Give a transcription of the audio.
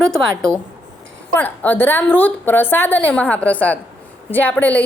વાટો. પણ અધરામૃત, પ્રસાદ અને મહાપ્રસાદ જે આપણે લઈ.